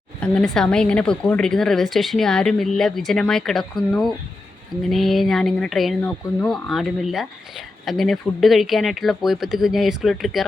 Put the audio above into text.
അങ്ങനെ സമയം ഇങ്ങനെ പോയിക്കൊണ്ടിരിക്കുന്നു. റെയിൽവേ സ്റ്റേഷനിൽ ആരുമില്ല, വിജനമായി കിടക്കുന്നു. അങ്ങനെ ഞാനിങ്ങനെ ട്രെയിൻ നോക്കുന്നു, ആരുമില്ല. അങ്ങനെ ഫുഡ് കഴിക്കാനായിട്ടുള്ള പോയപ്പോഴത്തേക്ക് ഞാൻ എസ്കലേറ്ററിൽ കയറാൻ.